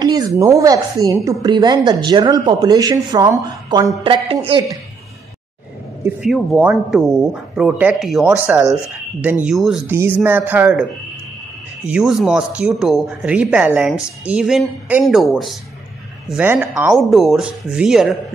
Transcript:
Is no vaccine to prevent the general population from contracting it. If you want to protect yourself, then use these methods. Use mosquito repellents even indoors. When outdoors, wear